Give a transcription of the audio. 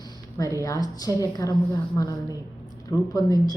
మరి ఆశ్చర్యకరముగా మనల్ని రూపొందించిన.